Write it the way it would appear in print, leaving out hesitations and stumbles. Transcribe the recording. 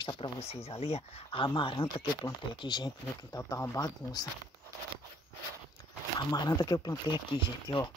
Mostrar pra vocês ali a amaranta que eu plantei aqui, gente. Meu quintal tá uma bagunça. A amaranta que eu plantei aqui, gente, ó.